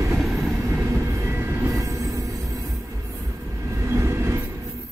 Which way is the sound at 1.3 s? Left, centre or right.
Right.